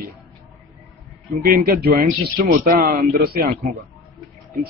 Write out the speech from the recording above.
क्योंकि इनका joint system होता है अंदर से आंखों का। इन।